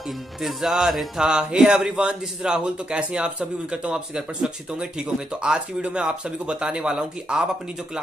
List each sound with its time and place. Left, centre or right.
0.4 s speech: centre